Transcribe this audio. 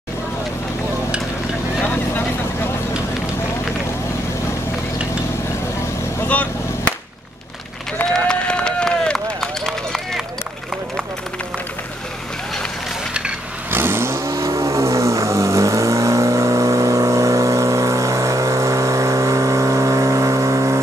Pozor!